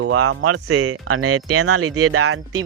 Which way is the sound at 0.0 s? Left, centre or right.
Right.